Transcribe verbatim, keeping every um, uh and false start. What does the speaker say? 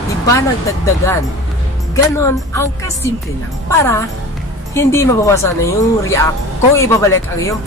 Diba nagdagdagan? Ganon ang kasimple lang para hindi mabawasan na yung react kung ibabalik ang iyong.